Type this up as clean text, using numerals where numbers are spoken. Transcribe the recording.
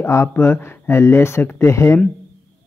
आप ले सकते हैं।